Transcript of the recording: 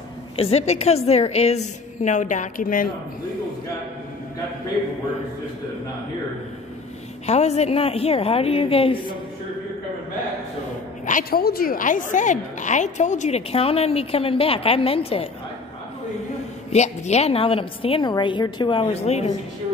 Is it because there is no document? No, legal's got the paperwork, it's just not here. How is it not here? How do you guys... I'm sure if you're coming back, so... I told you, I said, I told you to count on me coming back. I meant it. I believe you. Yeah, now that I'm standing right here 2 hours later.